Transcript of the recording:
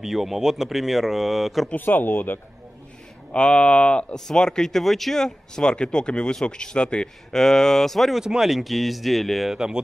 Объема. Вот, например, корпуса лодок. А сваркой ТВЧ, сваркой токами высокой частоты, свариваются маленькие изделия. Там вот.